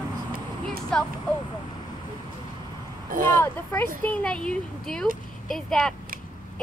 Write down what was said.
Yourself over. Now, the first thing that you do is that.